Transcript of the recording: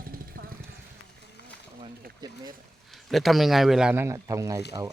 ประมาณ6-7 เมตร แล้วทำยังไงเวลานั้นอะทำไงเอา